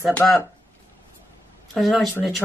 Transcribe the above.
But I don't know, I just want to try.